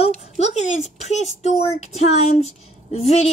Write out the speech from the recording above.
Look at this prehistoric times video.